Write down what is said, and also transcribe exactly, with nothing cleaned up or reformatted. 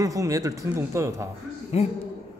물 부으면 얘들 둥둥 떠요 다. 응?